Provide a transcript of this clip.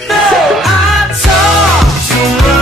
No, I talk too much.